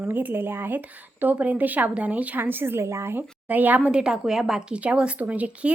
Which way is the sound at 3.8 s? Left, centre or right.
Centre.